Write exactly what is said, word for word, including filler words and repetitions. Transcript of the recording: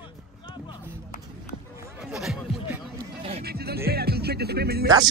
That's